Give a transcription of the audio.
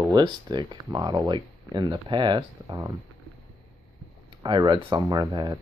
Realistic model like in the past. I read somewhere that